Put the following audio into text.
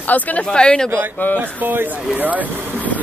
I was going to phone her, but... Right, bus boys. You alright?